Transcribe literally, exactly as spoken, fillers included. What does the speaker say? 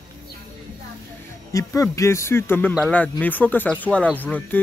Il peut bien sûr tomber malade, mais il faut que ça soit la volonté.